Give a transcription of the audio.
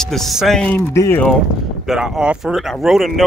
The same deal that I offered. I wrote a note.